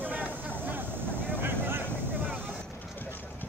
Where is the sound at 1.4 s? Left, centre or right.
Right.